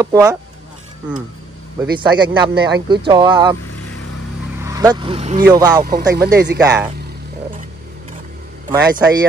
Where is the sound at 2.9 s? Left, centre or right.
Centre.